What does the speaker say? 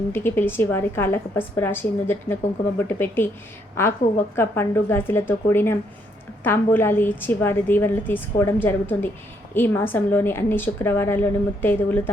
ఇంటికి పిలిచి వారి కాళ్ళకు పసుపు రాసి నుదుటిన కుంకుమ బొట్టు పెట్టి ఆకు ఒక్క పండు గాజులతో కూడిన తాంబూలాలు ఇచ్చి వారి దీవెనలు తీసుకోవడం జరుగుతుంది. ఈ మాసంలోని అన్ని శుక్రవారాల్లోని ముత్తైదువులు.